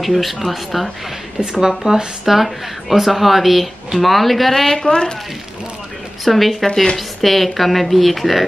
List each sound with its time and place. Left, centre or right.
0.0 s speech: centre
1.4 s speech: centre
4.7 s speech: left
6.2 s speech: centre